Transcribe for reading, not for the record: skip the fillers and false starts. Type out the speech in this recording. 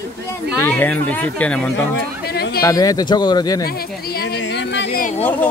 Y Henry sí tiene un montón. También este choco que lo tiene. Las estrías es normal.